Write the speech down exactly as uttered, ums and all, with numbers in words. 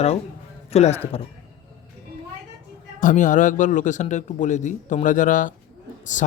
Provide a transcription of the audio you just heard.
তারাও চলে আসতে পারো। আমি আরও একবার লোকেশানটা একটু বলে দিই, তোমরা যারা।